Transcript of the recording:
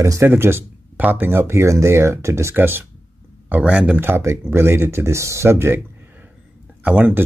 But instead of just popping up here and there to discuss a random topic related to this subject, I wanted to